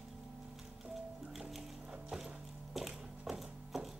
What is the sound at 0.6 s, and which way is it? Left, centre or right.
Music, centre.